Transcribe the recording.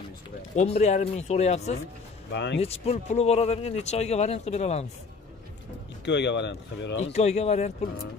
11,5 ming so'rayapsiz. Bank. Necha pul, puli bor odamga necha oyga variant qilib bera olamiz? 2 oyga variant qilib beramiz. 2 oyga variant pul.